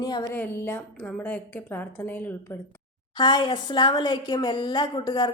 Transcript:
ഇനി അവരെ എല്ലാം നമ്മുടെയൊക്കെ പ്രാർത്ഥനയിൽ ഉൾപ്പെടുത്തും. ഹായ്, അസ്സലാമു അലൈക്കും എല്ലാ കൂട്ടുകാർക്കും.